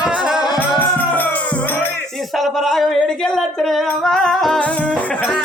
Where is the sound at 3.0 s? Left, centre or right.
Centre.